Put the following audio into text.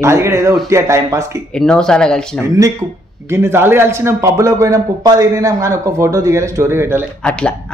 అది కూడా ఏదో ఉట్టి టైం పాస్ కి. ఎన్నోసార్లు కలిసినాం, ఎన్ని గిన్ని సార్లు కలిసినాం, పబ్బులోకి పోయినాం, కుప్ప తిరిగినాం, కానీ ఒక్క ఫోటో దిగలే, స్టోరీ పెట్టలే. అట్లా.